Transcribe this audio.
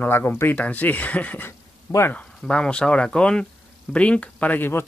No la comprita en sí. Bueno, vamos ahora con Brink para Xbox.